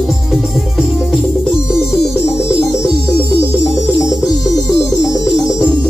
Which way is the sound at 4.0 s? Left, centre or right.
Centre.